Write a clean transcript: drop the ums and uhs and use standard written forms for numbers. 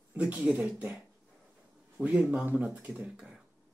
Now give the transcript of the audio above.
느끼게 될 때 우리의 마음은 어떻게 될까요?